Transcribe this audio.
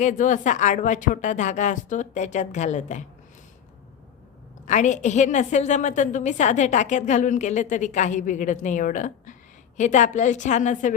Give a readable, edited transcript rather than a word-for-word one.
जो असा आडवा छोटा धागा असतो त्याच्यात घालत आहे. आणि हे नसेल जमत तर तुम्ही साधे टाक्यात घालून केले तरी काही बिघडत नाही एवढं. हे तर आपल्याला छान असं.